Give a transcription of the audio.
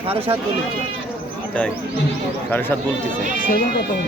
7.5 বলেছি। তাই 7.5 বলতেছে।